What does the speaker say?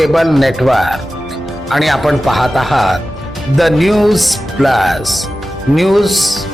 Cable network आणि आपण पाहत आहात the news plus news.